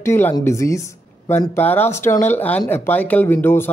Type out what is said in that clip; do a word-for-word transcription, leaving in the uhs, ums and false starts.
Lung disease when parasternal and apical windows.